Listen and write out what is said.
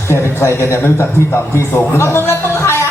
แกเป็นใครกันเนี่ยไม่รู้จักที่ต่ำที่สูงหรือไง เอามึงแล้วมึงใครอะ